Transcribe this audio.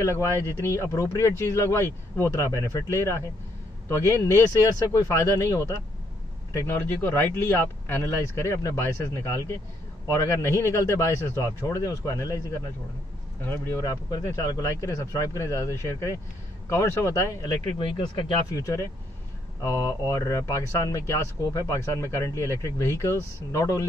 लगवाए, जितनी अप्रोप्रिएट चीज़ लगवाई, वो उतना बेनिफिट ले रहा है। तो अगेन, नेसेयर से कोई फ़ायदा नहीं होता। टेक्नोलॉजी को राइटली आप एनालाइज करें अपने बायसेस निकाल के, और अगर नहीं निकलते बायसेस तो आप छोड़ दें उसको, एनालाइज ही करना छोड़ दें। अगला वीडियो और आपको करते हैं। चैनल को लाइक करें, सब्सक्राइब करें, ज़्यादा से शेयर करें। कमेंट्स में बताएं इलेक्ट्रिक व्हीकल्स का क्या फ्यूचर है और पाकिस्तान में क्या स्कोप है। पाकिस्तान में currently electric vehicles not only।